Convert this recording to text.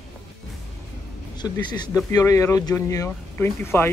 So this is the PureAiro Junior 25.